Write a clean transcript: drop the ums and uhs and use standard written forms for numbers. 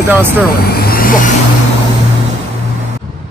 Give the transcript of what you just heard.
Don Sterling. Come on.